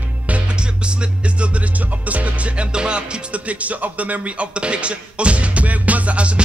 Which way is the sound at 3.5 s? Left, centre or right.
Right.